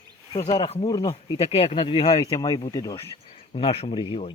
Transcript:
Що зараз хмурно і таке, як надвігається, має бути дощ в нашому регіоні.